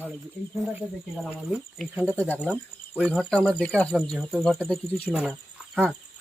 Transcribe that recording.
এইখানটাতে দেখে গেলাম আমি, এইখানটাতে দেখলাম ওই ঘরটা আমরা দেখে আসলাম, যেহেতু ওই ঘরটাতে কিছু ছিল না। হ্যাঁ।